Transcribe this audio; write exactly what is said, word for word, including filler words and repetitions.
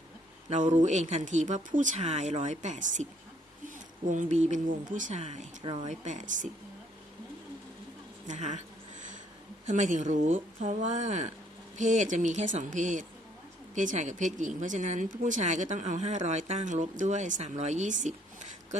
เรารู้เองทันทีว่าผู้ชาย ร้อยแปดสิบ วง B เป็นวงผู้ชาย ร้อยแปดสิบ นะคะ ทำไมถึงรู้ เพราะว่าเพศจะมีแค่สองเพศ เพศชายกับเพศหญิง เพราะฉะนั้นผู้ชายก็ต้องเอา ห้าร้อย ตั้งลบด้วย สามร้อยยี่สิบ ก็